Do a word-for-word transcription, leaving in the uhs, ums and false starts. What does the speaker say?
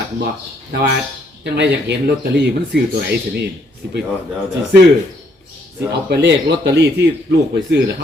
บ่แต่ว่าจังไรอยากเห็นลอตเตอรี่มันซื้อตัวไหนสินี่สิไป เดี๋ยวเดี๋ยว สิซื้อสิเอาไปเลขลอตเตอรี่ที่ลูกไปซื้อแล้ว